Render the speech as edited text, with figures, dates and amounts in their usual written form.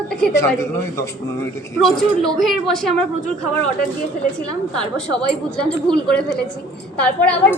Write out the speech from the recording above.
খেতে পারি। শান্তিনিকেতনে আমি 10-15 মিনিটে খেয়েছি। প্রচুর লোভের বসে আমরা প্রচুর খাবার অর্ডার দিয়ে ফেলেছিলাম, তারপর সবাই বুঝলাম যে ভুল করে ফেলেছি, তারপর আবার।